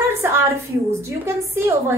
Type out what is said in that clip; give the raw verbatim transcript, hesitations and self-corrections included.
Are fused. You can see over.